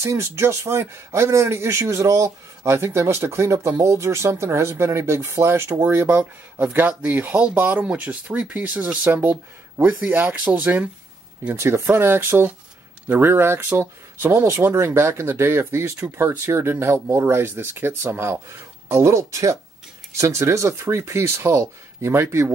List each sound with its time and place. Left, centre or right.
0.1 s speech: right
9.8 s speech: centre
10.1 s speech: right
11.5 s speech: right